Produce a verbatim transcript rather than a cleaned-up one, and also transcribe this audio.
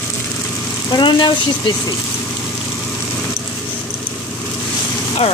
But I know she's busy.